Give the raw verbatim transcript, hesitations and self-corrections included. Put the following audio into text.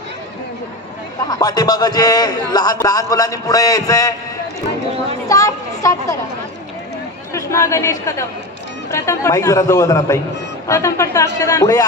पाठीमागं जे लहान लहान मुलांनी पुढे यायचंय. स्टार्ट स्टार्ट करा. कृष्णा गणेश कदम प्रथम माईक जरा जवळ जरा ताई. प्रथम पडतो अक्षदा. पुढे या.